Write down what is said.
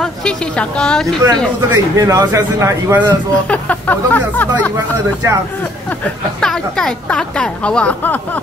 谢谢小高，谢谢。你不能录这个影片，然后下次拿1万2说，我都没有吃到1万2的价值。大概大概，好不好？